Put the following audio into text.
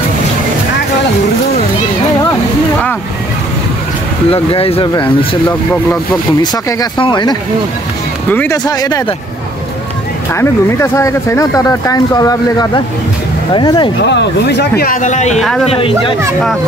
ल गाइस, अब हामी चाहिँ लगभग लगभग घुमिसकेका छौँ होइन। घुमी त छ यता यता हामी घुमी त सकेको छैनौँ, तर टाइमको अभावले गर्दा होइन दाइ। घुमिसक्यो आजलाई। आजलाई।